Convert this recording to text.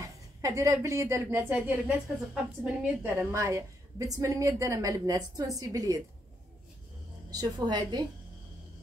هذه راه باليد البنات، هذه البنات كتبقى ب 800 درهم، ما هي ب 800 درهم البنات، التونسي باليد. شوفوا هذه.